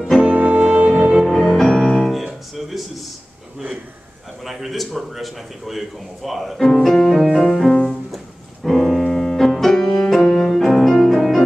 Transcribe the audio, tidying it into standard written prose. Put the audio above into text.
Yeah, so this is really, when I hear this chord progression, I think Oye Como Va.